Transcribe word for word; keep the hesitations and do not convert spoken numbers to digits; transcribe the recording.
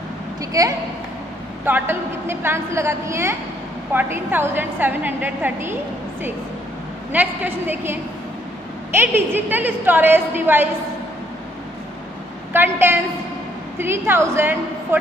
ठीक है, टोटल कितने प्लांट्स लगाती हैं? Fourteen thousand seven hundred thirty six. Next question देखिए, a digital storage device contains three thousand.